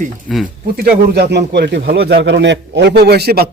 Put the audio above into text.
প্রতিটা গরু জাতমান কোয়ালিটি ভালো, যার কারণে এক অল্প বয়সে।